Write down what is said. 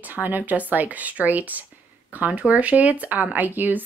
Ton of just like straight contour shades. I use